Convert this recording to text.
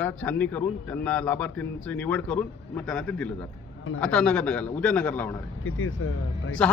छाननी करून त्यांना लाभार्थींची निवड करून मग त्यांना ते दिलं जातं. आता नगरला, उद्या नगरला होणार आहे. किती? 6.